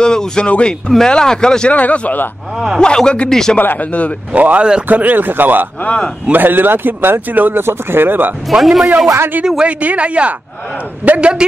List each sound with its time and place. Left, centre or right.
0.0 s speech: centre
1.7 s speech: left
2.8 s speech: centre
3.5 s speech: left
4.3 s speech: right
8.5 s a man's voice: centre
9.6 s speech: right